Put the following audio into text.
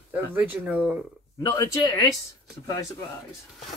The original. Not a Jace! Surprise, surprise.